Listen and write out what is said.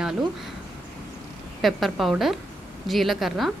Pepper powder, జీలకర్ర.